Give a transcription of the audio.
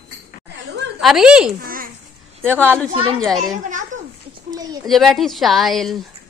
अभी देखो आलू छीलन जाए रहे। ये बैठी शाइल।